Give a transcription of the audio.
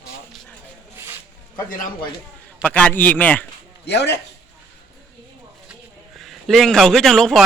เขาจะนำก่อนดิ ประกาศอีกแม่ เดี๋ยวดิ เลี้ยงเขาคือจังหลวงพ่อ